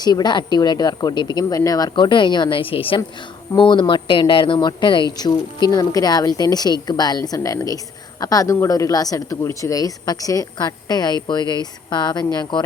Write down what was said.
പക്ഷേ ഇവിടെ അടിപൊളിയായിട്ട് വർക്കൗട്ട് ചെയ്യിപ്പിക്കും. പിന്നെ വർക്കൗട്ട് കഴിഞ്ഞ് വന്നതിന് ശേഷം 3 മുട്ടയുണ്ടായിരുന്നു, മുട്ട കഴിച്ചു. പിന്നെ നമുക്ക് രാവിലത്തെ ഷേക്ക് ബാലൻസ് ഉണ്ടായിരുന്നു ഗൈസ്. അപ്പോൾ അതും കൂടെ ഒരു ഗ്ലാസ് എടുത്ത് കുടിച്ചു ഗൈസ്. പക്ഷേ കട്ടയായി പോയി ഗൈസ്. പാവം ഞാൻ കുറേ.